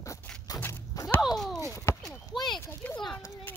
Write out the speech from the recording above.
No, I'm gonna quit because you not.